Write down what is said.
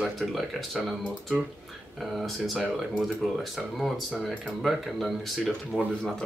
Selected like extended mode 2. Since I have like multiple extended modes, then I come back and then you see that the mode is not